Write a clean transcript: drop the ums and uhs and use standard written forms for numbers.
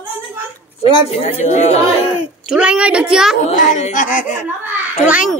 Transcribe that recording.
Chú Lanh ơi, được chưa? Chú Lanh.